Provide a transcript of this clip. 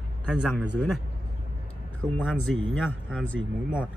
Thanh rằng ở dưới này không có han dỉ nhá, han dỉ mối mọt.